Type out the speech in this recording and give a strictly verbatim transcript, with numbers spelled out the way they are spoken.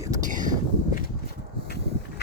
Ветки.